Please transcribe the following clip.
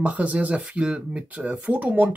Mache sehr, sehr viel mit Fotomontagen.